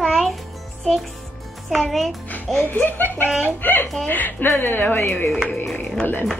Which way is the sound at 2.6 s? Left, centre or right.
Left.